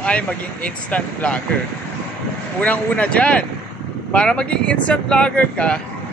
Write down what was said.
Ay maging instant vlogger. Unang-una dyan, para maging instant vlogger ka,